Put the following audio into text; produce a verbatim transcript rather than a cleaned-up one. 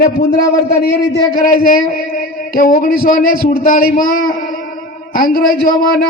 પુનરાવર્તન એ રીતે કરાય છે કે ઓગણીસો ને સુડતાલીસમાં અંગ્રેજોમાં.